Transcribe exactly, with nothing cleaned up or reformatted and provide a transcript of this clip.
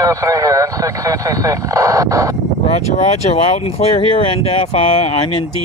Zero three here, N six U T C. Roger, roger, loud and clear here, N D F. Uh, I'm in D.